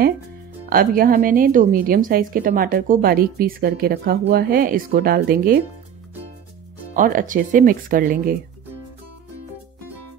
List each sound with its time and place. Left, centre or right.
0.7 s a woman's voice: right
6.9 s speech: right